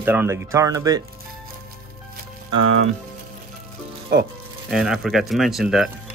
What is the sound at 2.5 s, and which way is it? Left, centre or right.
Speech, right.